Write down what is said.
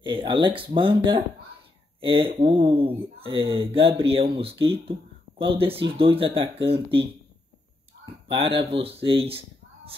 Alex Manga, o Gabriel Mosquito. Qual desses dois atacantes para vocês?